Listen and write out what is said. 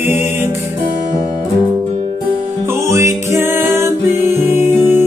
We can be.